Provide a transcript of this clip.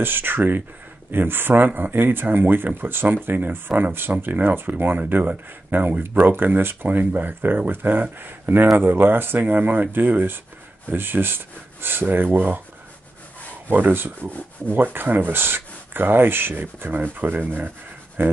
This tree in front, anytime we can put something in front of something else, we want to do it. Now we've broken this plane back there with that. And now the last thing I might do is just say, well, what kind of a sky shape can I put in there?